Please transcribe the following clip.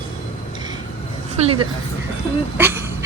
Full ಇದು.